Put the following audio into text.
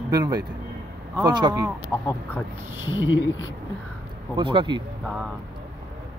Binnen weten. Von Schocki. Oh, kachik. Von Schocki. Ah.